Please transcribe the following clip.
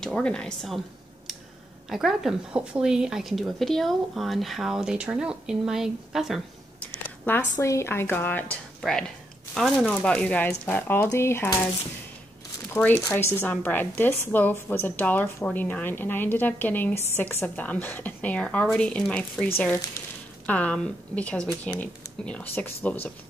To organize. So I grabbed them. Hopefully I can do a video on how they turn out in my bathroom. Lastly, I got bread. I don't know about you guys, but Aldi has great prices on bread. This loaf was $1.49 and I ended up getting 6 of them, and they are already in my freezer because we can't eat, 6 loaves of